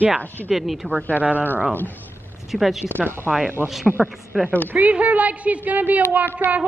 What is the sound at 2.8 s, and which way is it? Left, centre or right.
Speech, right.